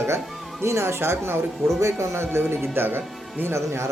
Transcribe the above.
ನೀನು ಆ ಶಾಕ್ನ ಅವ್ರಿಗೆ ಕೊಡಬೇಕು ಅನ್ನೋ ಲೆವೆಲಿಗೆ ಇದ್ದಾಗ ನೀನು ಅದನ್ನು ಯಾರ.